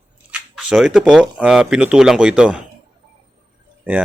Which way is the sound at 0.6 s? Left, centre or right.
Centre.